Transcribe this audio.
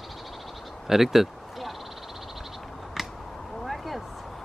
Är det riktigt? Ja. Marcus.